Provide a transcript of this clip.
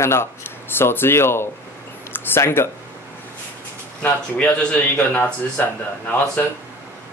看到手只有3个，那主要就是一个拿纸伞的，然后伸。